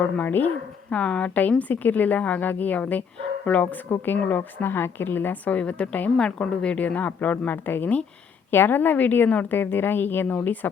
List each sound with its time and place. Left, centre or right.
0.2 s a woman's voice: left
0.9 s a woman's voice: left